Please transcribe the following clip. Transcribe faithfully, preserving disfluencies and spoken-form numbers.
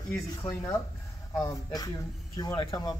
Easy cleanup. Um, if you if you wanna come up.